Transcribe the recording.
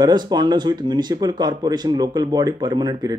Correspondence with municipal corporation, local body, permanent period.